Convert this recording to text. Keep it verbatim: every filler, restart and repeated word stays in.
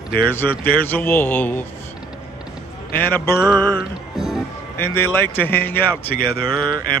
There's a there's a wolf and a bird, and they like to hang out together. And